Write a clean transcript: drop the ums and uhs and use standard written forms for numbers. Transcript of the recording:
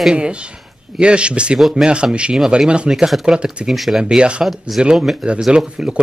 יש? יש בסביבות 150, אבל אם אנחנו ניקח את כל התקציבים שלהם ביחד, זה לא.